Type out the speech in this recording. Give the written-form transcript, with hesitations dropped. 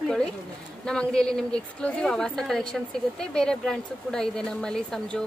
ನಮ್ಮ ಅಂಗಡಿಯಲ್ಲಿ ನಿಮಗೆ ಎಕ್ಸ್ಕ್ಲೂಸಿವ್ ಆವಾಸ ಕಲೆಕ್ಷನ್ ಸಿಗುತ್ತೆ. ಬೇರೆ ಬ್ರ್ಯಾಂಡ್ಸು ಕೂಡ ಇದೆ ನಮ್ಮಲ್ಲಿ, ಸಂಜೋ.